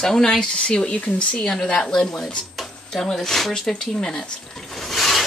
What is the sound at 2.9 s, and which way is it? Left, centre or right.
Speech, centre.